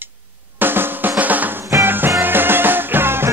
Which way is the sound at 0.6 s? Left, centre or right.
Right.